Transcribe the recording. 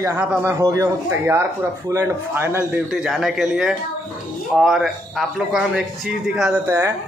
यहाँ पर मैं हो गया हूँ तैयार पूरा full and final duty जाने के लिए। और आप लोग को हम एक चीज़ दिखा देते हैं।